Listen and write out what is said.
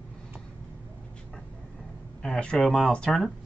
Astro Myles Turner.